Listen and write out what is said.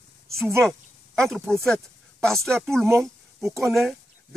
Souvent, entre prophètes, pasteurs, tout le monde, pour qu'on ait